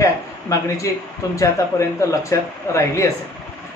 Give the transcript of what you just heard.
मागणीची तुमच्या आतापर्यंत लक्षात राहिली असेल.